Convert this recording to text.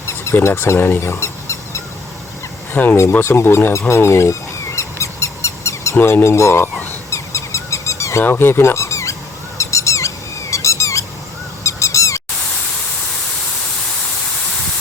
สิเป็นลักษณะนี้ครับ ห้างนี้บ่สมบูรณ์ครับห้างนี้ หน่วยหนึ่งบ่ออก โอเคพี่น้อง